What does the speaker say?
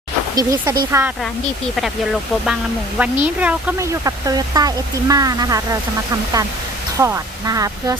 ดีพีสวัสดีค่ะ ร้านดีพีประดับยนต์โลโกบางละมุงวันนี้เราก็มาอยู่กับ Toyota e t i m a นะคะ เราจะมาทำการถอดนะคะ เพื่อ